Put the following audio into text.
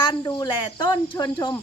การดูแลต้นชวนชม